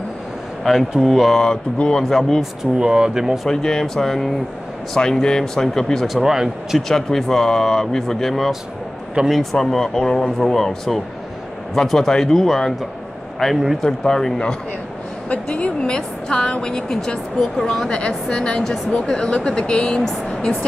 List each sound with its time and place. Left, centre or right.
0.7 s speech: centre
1.4 s speech: centre
2.6 s speech: centre
3.4 s speech: centre
6.0 s speech: centre
6.9 s speech: centre
13.8 s speech: centre
15.2 s a woman's voice: left; by 17.8 s centre
17.8 s a woman's voice: centre